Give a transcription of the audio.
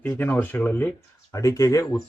ಇತ್ತೀಚಿನ ವರ್ಷಗಳಲ್ಲಿ ಅಡಿಕೆಗೆ.